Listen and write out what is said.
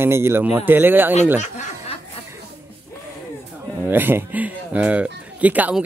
Ini iki lho, modele koyo ngene iki lho. Iki gak mungkin.